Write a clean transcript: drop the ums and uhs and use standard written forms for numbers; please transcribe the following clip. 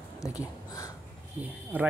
देखिए ये।